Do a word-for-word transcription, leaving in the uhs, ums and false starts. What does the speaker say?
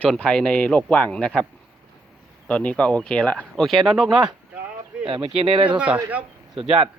จญภัยในโลกกว้างนะครับ ตอนนี้ก็โอเคละโอเคเนอะนกเนาะ ครับพี่ เออเมื่อกี้นี้ได้ทดสอบ เยี่ยมากเลยครับ สุดยอด